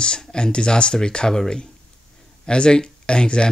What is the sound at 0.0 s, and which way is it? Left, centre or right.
Speech, left.